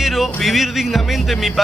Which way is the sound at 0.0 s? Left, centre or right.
Centre.